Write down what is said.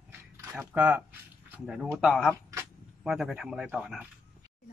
ครับก็ เดี๋ยวดูต่อครับ ว่าจะไปทำอะไรต่อนะครับ